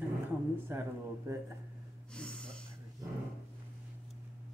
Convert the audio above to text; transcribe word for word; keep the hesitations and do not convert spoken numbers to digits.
And comb this out a little bit.